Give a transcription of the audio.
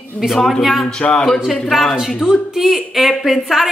Bisogna concentrarci tutti e pensare.